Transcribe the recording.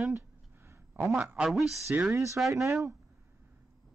Oh my, are we serious right now?